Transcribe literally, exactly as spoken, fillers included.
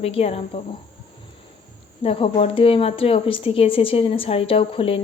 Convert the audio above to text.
গিয়ে আরাম পাবো। দেখো বড়দিও এই মাত্রই অফিস থেকে এসেছে, যেন শাড়িটাও খোলেনি।